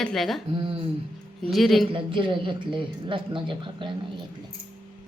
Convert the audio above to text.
घेतलाय का? हम्म. जिरे. घेतलं, जिरं घेतलंय, लसणाच्या फाकड्या नाही घेतल्या.